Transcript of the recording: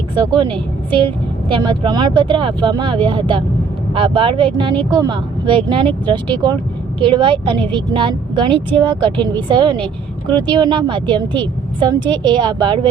શિક્ષકોને શિલ્ડ તેમજ પ્રમાણપત્ર આપવામાં આવ્યા હતા. આ બાળ વૈજ્ઞાનિકોમાં વૈજ્ઞાનિક દ્રષ્ટિકોણ કેળવાય અને વિજ્ઞાન, ગણિત જેવા કઠિન વિષયોને કૃતિઓના માધ્યમથી સમજે એ આ બાળ.